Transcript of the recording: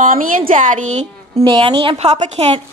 Mommy and Daddy, Nanny and Papa Kent,